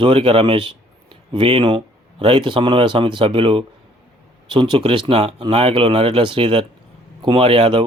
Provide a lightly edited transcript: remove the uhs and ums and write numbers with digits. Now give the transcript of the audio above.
జోరిక రమేష్, వేణు, రైతు సమన్వయ సమితి సభ్యులు చుంచు కృష్ణ, నాయకులు నరెడ్ల శ్రీధర్, కుమార్ యాదవ్.